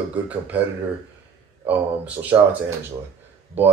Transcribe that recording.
A good competitor. So shout out to Angela. But